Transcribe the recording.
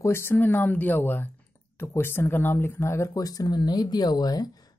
Question में नाम दिया हुआ है तो क्वेश्चन का नाम लिखना है, अगर क्वेश्चन में नहीं दिया हुआ है।